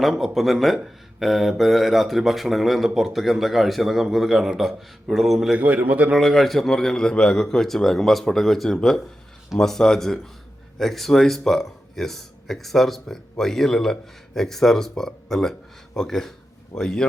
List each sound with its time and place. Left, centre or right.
0.0 s speech: centre
5.5 s a man's voice: right
6.1 s speech: centre